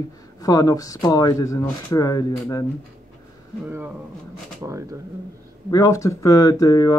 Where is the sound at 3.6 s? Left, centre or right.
Centre.